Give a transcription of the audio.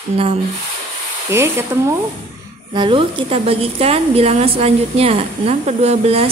6. Oke, ketemu. Lalu kita bagikan bilangan selanjutnya, 6 per 12